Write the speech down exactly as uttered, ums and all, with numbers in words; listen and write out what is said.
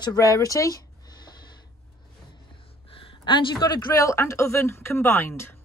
A rarity. And you've got a grill and oven combined.